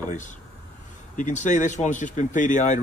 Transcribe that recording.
Release. You can see this one's just been PDI'd